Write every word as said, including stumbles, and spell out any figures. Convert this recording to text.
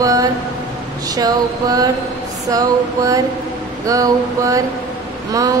ઉપર, શ ઉપર, સ ઉપર, ગ ઉપર, મ.